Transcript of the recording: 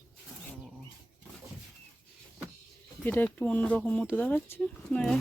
এটা একটু অন্যরকম মতো দেখাচ্ছে না?